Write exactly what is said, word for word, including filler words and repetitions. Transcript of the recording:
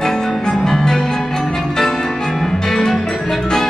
(no speech)